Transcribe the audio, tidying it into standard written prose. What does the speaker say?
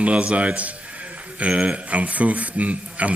Andererseits am 5. Am